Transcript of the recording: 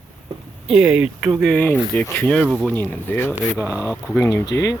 예, 이쪽에 이제 균열 부분이 있는데요. 여기가 고객님 집.